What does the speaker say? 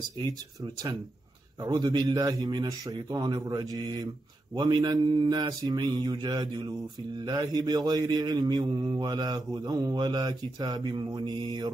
8 through 10. أعوذ بالله من الشيطان الرجيم. ومن الناس من يجادل في الله بغير علم ولا هدى ولا كتاب منير.